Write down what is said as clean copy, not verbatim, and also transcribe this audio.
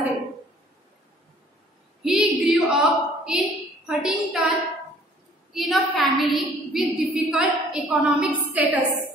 आहे. He grew up in Huntington in a family with difficult economic status.